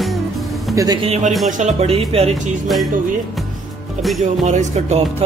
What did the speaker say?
ये देखें, हमारी माशाल्लाह बड़ी ही प्यारी चीज़ मेल्ट हो गई है। अभी जो हमारा इसका टॉप था।